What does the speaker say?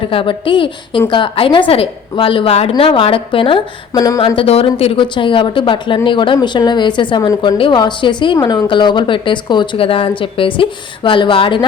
కాబట్టి ఇంకా అయినా సరే వాళ్ళు వాడినా వాడకపోయినా మనం అంత దూరం తిరిగి వచ్చాయి కాబట్టి బట్టలన్నీ కూడా మిషన్లో వేసేసామనుకోండి, వాష్ చేసి మనం ఇంకా లోపల పెట్టేసుకోవచ్చు కదా అని చెప్పేసి వాళ్ళు వాడినా.